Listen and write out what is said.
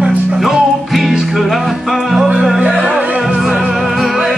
No peace could I find.